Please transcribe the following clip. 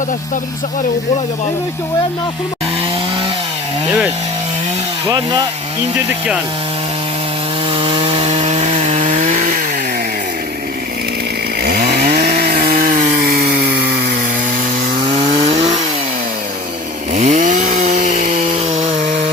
Taşıtabilirsek var ya o kolayca bağlanır. Evet, o yanına asılma. Evet. Şu anda indirdik yani.